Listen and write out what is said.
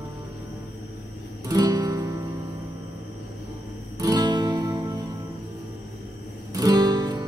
(no speech)